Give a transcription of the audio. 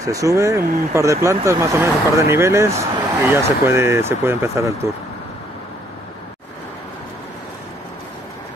Se sube un par de plantas, más o menos un par de niveles, y ya se puede empezar el tour.